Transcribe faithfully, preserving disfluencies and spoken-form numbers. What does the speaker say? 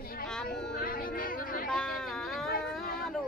Ăn ba.